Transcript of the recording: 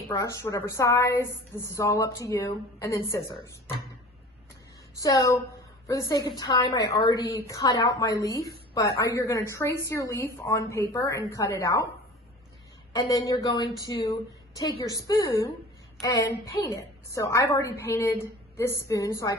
Brush, whatever size, this is all up to you, and then scissors. So for the sake of time, I already cut out my leaf, but you're gonna trace your leaf on paper and cut it out. And then you're going to take your spoon and paint it. So I've already painted this spoon, so I